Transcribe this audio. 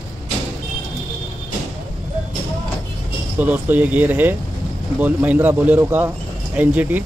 तो दोस्तों ये गियर है महिंद्रा बोलेरो का NGT।